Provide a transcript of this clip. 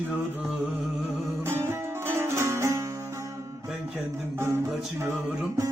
Ben kendimden kaçıyorum.